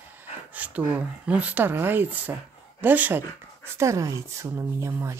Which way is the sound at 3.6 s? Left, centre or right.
Right.